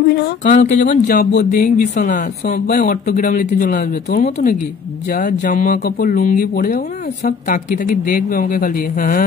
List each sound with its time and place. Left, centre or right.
0.4 s speech: left